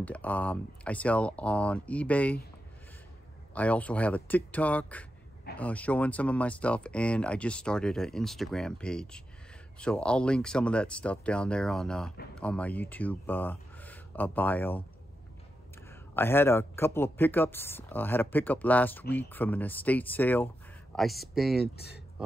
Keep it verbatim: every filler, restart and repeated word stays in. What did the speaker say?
Um, I sell on eBay. I also have a TikTok uh, showing some of my stuff, and I just started an Instagram page. So I'll link some of that stuff down there on, uh, on my YouTube uh, uh, bio. I had a couple of pickups. I had a pickup last week from an estate sale. I spent